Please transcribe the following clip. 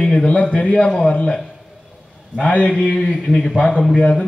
நீங்க இதெல்லாம் தெரியாம வரல. நாயகி இன்னைக்கு பார்க்க முடியாது.